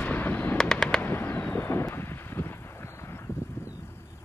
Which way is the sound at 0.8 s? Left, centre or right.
Left.